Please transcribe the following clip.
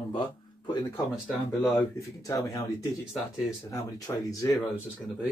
Put in the comments down below if you can tell me how many digits that is and how many trailing zeros there's going to be.